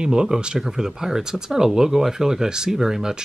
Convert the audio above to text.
Logo sticker for the Pirates. That's not a logo I feel like I see very much.